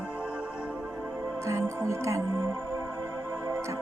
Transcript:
การคุยกัน กับ